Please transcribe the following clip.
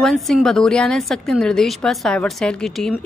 सिंह भदौरिया ने सख्त निर्देश पर साइबर सेल की टीम।